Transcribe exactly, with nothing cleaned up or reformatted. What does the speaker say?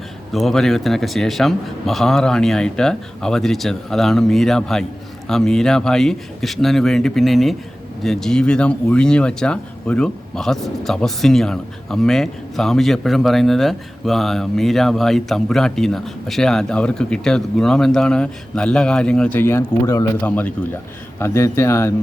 ദ്വാപരയുഗത്തിനൊക്കെ ശേഷം മഹാറാണിയായിട്ട് അവതരിച്ചത്. അതാണ് മീരാഭായി. ആ മീരാഭായി കൃഷ്ണന് വേണ്ടി പിന്നെ ഇനി ജീവിതം ഉഴിഞ്ഞു വച്ച ഒരു മഹത് തപസ്വിനിയാണ്. അമ്മയെ സ്വാമിജി എപ്പോഴും പറയുന്നത് മീരാഭായി തമ്പുരാട്ടി എന്നാണ്. പക്ഷേ അവർക്ക് കിട്ടിയ ഗുണമെന്താണ്? നല്ല കാര്യങ്ങൾ ചെയ്യാൻ കൂടെയുള്ളവർ സമ്മതിക്കില്ല. അദ്ദേഹത്തെ.